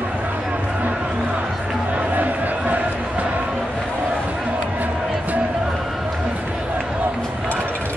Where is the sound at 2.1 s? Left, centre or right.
Right.